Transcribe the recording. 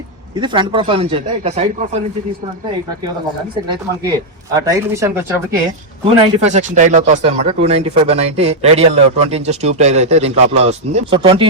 ఇది front profile నుంచి అయితే. ఇక సైడ్ ప్రొఫైల్ నుంచి తీసుకున్నట్టే ఈ ట్రక్ ఈ విధంగా ఉందండి. ఇక్కడైతే మనకి ఆ టైర్ల విషయానికి వచ్చేటప్పటికి 295 సెక్షన్ టైర్లు అయితే వస్తాయి అనమాట. 295/90 radial 20 inches tube tyre అయితే దీంట్లో అప్లై వస్తుంది. సో 20.